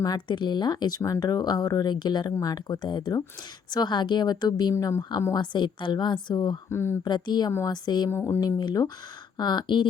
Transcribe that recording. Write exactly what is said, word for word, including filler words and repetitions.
ಮಾಡ್ತಿರ್ಲಿಲ್ಲ, ಯಜಮಾನ್ರು ಅವರು ರೆಗ್ಯುಲರಾಗಿ ಮಾಡ್ಕೋತಾಯಿದ್ರು. ಸೊ ಹಾಗೆ ಅವತ್ತು ಭೀಮ್ನ ಅಮಾವಾಸ್ಯೆ ಇತ್ತಲ್ವ, ಸೊ ಪ್ರತಿ ಅಮಾವಾಸ್ಯೆ ಹುಣ್ಣಿಮೆಲೂ ಈ.